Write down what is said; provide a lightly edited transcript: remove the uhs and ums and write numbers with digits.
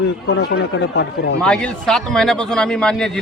कोणाकोणाकडे पाठपुरावा? मागील 7 महिन्यापासून आम्ही मान्य.